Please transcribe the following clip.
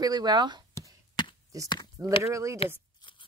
Really well. Just literally just.